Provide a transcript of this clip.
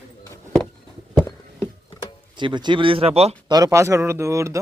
చీపురు చీపురు తీసుకురాపో. తవర pass card ఊడుద్దాం.